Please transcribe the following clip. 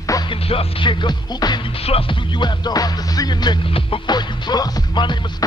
Fucking dust kicker, who can you trust? Do you have the heart to see a nigga before you bust? My name is.